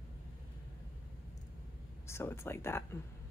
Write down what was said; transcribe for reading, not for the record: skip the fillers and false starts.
So it's like that.